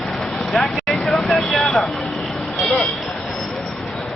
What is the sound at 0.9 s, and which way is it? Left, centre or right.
Vehicle, centre.